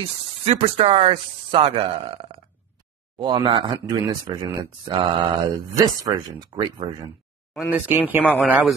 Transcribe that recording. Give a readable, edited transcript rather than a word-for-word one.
Superstar Saga. Well, I'm not doing this version. It's this version. Great version. When this game came out when I was